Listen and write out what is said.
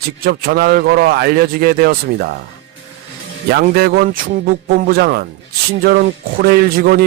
직접 전화를 걸어 알려지게 되었습니다. 양대권 충북본부장은 친절한 코레일 직원이